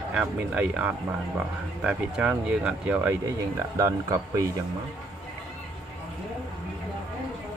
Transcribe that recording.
Up មានអីអត់បាទបាទតែភាគច្រើនយើងអត់យកអីទេយើងដាក់ don't copy ចឹងមក។